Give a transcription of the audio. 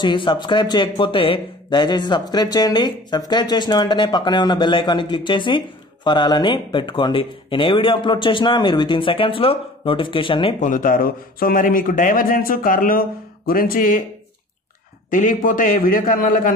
Subscribe చేయకపోతే దయచేసి subscribe చేయండి. సబ్స్క్రైబ్ చేసిన వెంటనే పక్కనే ఉన్న బెల్ ఐకాన్ని క్లిక్ చేసి ఫర్ ఆల్ అని పెట్టుకోండి. నేను ఏ వీడియో అప్లోడ్ చేసినా మీరు విత్ ఇన్ సెకండ్స్లో నోటిఫికేషన్ని పొందుతారు. సో మరి మీకు డైవర్జెన్స్ కర్ల్ గురించి తెలియకపోతే వీడియో కార్నర్లో.